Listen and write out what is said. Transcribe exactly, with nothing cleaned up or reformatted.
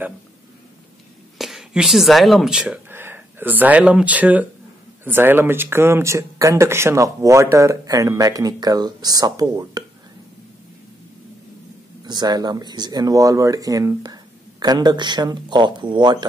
Yus यह xylem छ, xylem छ जाइलमच कम छ conduction of water and mechanical support. Xylem is involved in conduction of water.